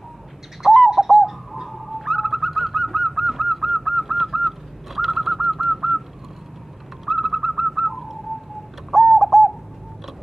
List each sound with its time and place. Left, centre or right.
0.6 s bird: centre
7.1 s bird: centre
8.9 s bird: centre